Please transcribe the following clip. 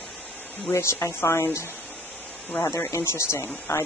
which I find rather interesting. I